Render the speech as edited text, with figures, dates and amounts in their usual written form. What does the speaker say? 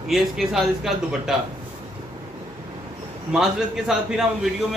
ये इसके साथ इसका दुपट्टा। माजरत के साथ फिर हम वीडियो में।